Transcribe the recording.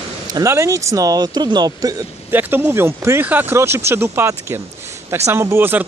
No ale nic, no trudno, jak to mówią, pycha kroczy przed upadkiem. Tak samo było z